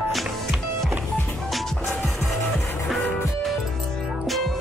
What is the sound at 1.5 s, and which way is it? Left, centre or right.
Music, centre.